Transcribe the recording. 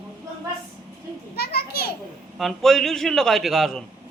आणि पहिली शिल्लक आहे ते का अजून?